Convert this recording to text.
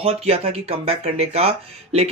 बहुत किया था कि कमबैक करने का, लेकिन।